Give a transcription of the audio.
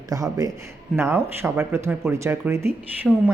হবে। নাও সবার প্রথমে পরিচয় করে দিই, সোমা।